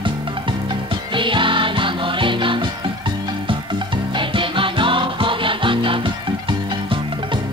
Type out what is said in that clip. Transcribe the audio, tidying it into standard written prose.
Triana morena, es de manojo de albahaca.